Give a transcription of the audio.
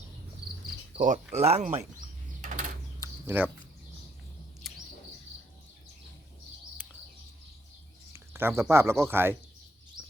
ถอดล้างใหม่ นี่นะครับ ตามสภาพเราก็ขาย